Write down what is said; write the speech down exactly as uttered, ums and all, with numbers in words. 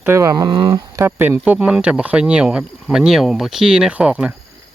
แต่ว่ามันถ้าเป็นปุ๊บมันจะบ่ค่อยเหี่ยวครับมาเหี่ยวบ่ขี้ในคอกนะ